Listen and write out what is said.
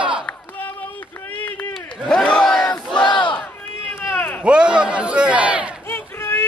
Слава Україні! Героям слава! Україна! Понад усе! Україна!